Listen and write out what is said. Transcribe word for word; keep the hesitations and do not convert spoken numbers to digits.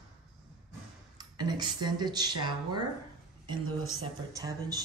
An extended shower in lieu of separate tub and shower.